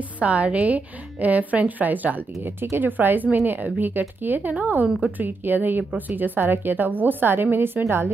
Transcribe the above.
सारे French fries डाल दिए, ठीक है। जो फ्राइज़ मैंने अभी कट किए थे ना और उनको ट्रीट किया था, ये प्रोसीजर सारा किया था, वो सारे मैंने इसमें डाल दिए।